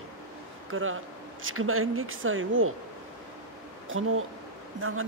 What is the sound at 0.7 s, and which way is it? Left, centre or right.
Speech, right.